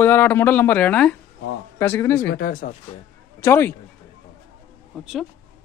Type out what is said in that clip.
2008 model, number Haryana है। हाँ। पैसे कितने इसके? टायर साथ के हैं। चारों ही? अच्छा।